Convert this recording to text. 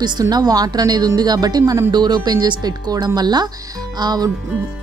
చూపిస్తున్న వాటర్ అనేది ఉంది కాబట్టి మనం డోర్ ఓపెన్ చేసి పెట్టుకోవడం వల్ల.